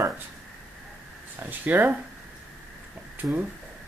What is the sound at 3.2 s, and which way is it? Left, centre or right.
Speech, right.